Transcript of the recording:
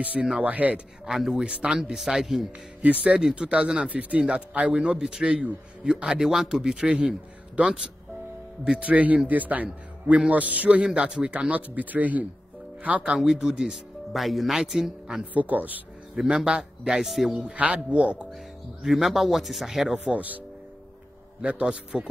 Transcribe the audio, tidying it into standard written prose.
Is in our head and we stand beside him. He said in 2015 that I will not betray you. You are the one to betray him. Don't betray him this time. We must show him that we cannot betray him. How can we do this? By uniting and focus. Remember, there is a hard work. Remember what is ahead of us. Let us focus.